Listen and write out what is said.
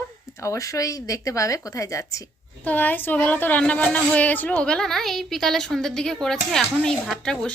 অবশ্যই দেখতে পাবে কোথায় যাচ্ছি। তো গাইস, ওবেলা তো রান্না বান্না হয়ে গেছিলো, ওবেলা না এই বিকালে সন্ধ্যের দিকে করেছি। এখন এই ভাতটা বসিয়ে।